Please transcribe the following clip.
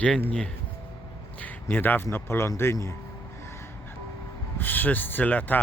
Dziennie. Niedawno po Londynie wszyscy latali.